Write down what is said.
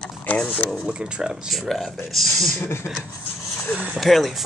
And good old looking Travis. Travis. Apparently.